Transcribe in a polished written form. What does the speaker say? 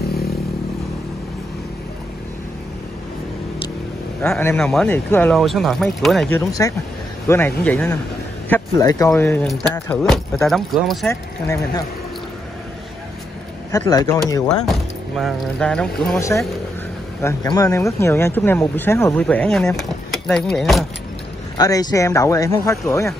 Đó, anh em nào mến thì cứ alo số điện thoại. Mấy cửa này chưa đúng sát nè, cửa này cũng vậy nữa nè. Khách lại coi người ta thử, người ta đóng cửa không có sát, anh em nhìn thấy không? Khách lại coi nhiều quá mà người ta đóng cửa không có sát. Rồi, cảm ơn anh em rất nhiều nha, chúc anh em một buổi sáng là vui vẻ nha anh em. Đây cũng vậy nữa nè. Ở đây xe em đậu em không khóa cửa nha.